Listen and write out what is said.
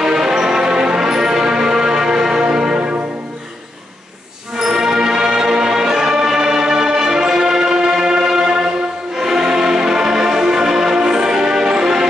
(no speech)